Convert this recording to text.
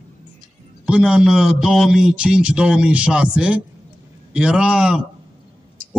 Până în 2005-2006 era